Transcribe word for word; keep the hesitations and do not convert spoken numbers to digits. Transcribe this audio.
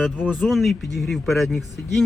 Двохзонний підігрів передніх сидінь.